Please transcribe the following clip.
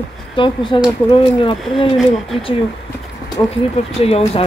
Toliko sada koroni ne laprdaju, nego pričaju o hripavcu i o.